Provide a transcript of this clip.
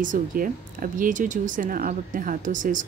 हो गया है। अब ये जो जूस है ना, आप अपने हाथों से इसको।